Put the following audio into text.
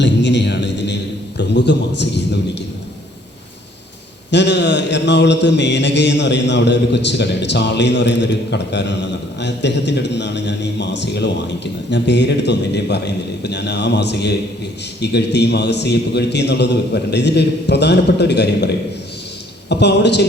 എങ്ങനെയാണ് ഇതിനെ ഒരു പ്രമുഖ മാസിക എന്ന് വിളിക്കുന്നത്? ഞാൻ എറണാകുളത്ത് മേനക എന്ന് പറയുന്ന അവിടെ ഒരു കൊച്ചു കടയുണ്ട്. ചാർലി എന്ന് പറയുന്നൊരു കടക്കാരനാണ് നടത്തുന്നത്. അദ്ദേഹത്തിന്റെ അടുത്ത് നിന്നാണ് ഞാൻ ഈ മാസികകൾ വാങ്ങിക്കുന്നത്. ഞാൻ പേരെടുത്തൊന്നും എന്റെയും പറയുന്നില്ല. ഇപ്പം ഞാൻ ആ മാസികയെ ഇകഴ്ത്തി, ഈ മാസികയെ പുകഴ്ത്തി എന്നുള്ളത് വരണ്ട. ഇതിന്റെ ഒരു പ്രധാനപ്പെട്ട ഒരു കാര്യം പറയും. അപ്പോൾ അവിടെ.